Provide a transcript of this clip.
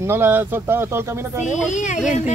¿No la ha soltado todo el camino que venimos? Sí, ahí.